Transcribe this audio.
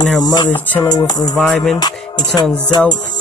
And her mother's chilling with her vibing. It turns out.